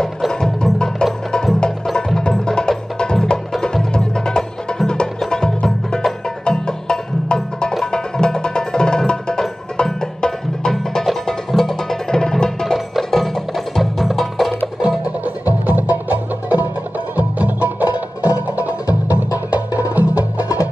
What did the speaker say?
(no speech)